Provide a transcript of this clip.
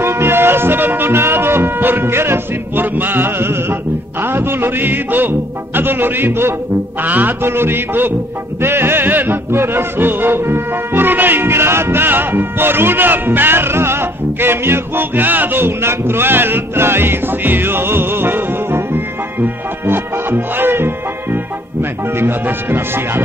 Tú me has abandonado porque eres informal. Adolorido, adolorido, adolorido del corazón. Por una ingrata, por una perra que me ha jugado una cruel traición. Ay, mendiga desgraciada.